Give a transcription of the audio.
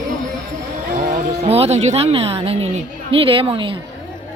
อ๋อ บ่ ต้องอยู่ทางหน้า นั่น นี่ นี่ นี่เด้ หม่องนี้